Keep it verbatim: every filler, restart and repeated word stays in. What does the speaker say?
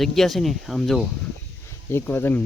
જગ્યા છે ને, આમ જુઓ એકવાર તમે.